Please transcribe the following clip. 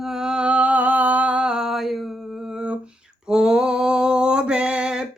보배.